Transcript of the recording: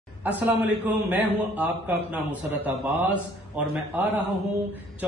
अस्सलाम वालेकुम, मैं हूं आपका अपना मुसर्रत अब्बास और मैं आ रहा हूं।